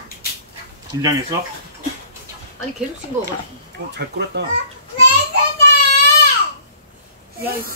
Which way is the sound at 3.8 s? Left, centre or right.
Right.